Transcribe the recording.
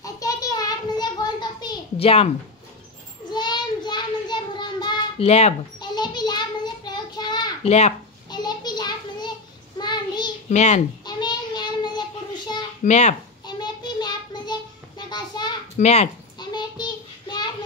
HAT hat म्हणजे गोल टोपी. Jam. JAM jam म्हणजे मुरंबा. Lab. LAB lab म्हणजे प्रयोगशाळा. Lap. LAP lap म्हणजे मांडी. Man. MAN man म्हणजे पुरुष. Map. MAP map म्हणजे नकाशा. Mat. MAT mat.